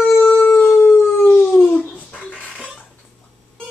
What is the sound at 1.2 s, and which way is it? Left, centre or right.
Dog, left.